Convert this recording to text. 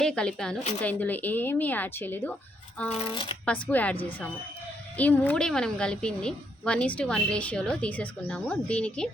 కలిపాను, ఇంకా ఇందులో ఏమీ యాడ్ చేయలేదు. పసుపు యాడ్ చేసాము. ఈ మూడే మనం కలిపింది. 1:1 రేషియోలో తీసేసుకున్నాము. దీనికి.